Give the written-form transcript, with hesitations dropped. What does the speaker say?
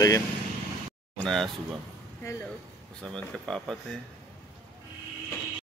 लेकिन आया सुबह। हेलो। उस समय उनके पापा थे।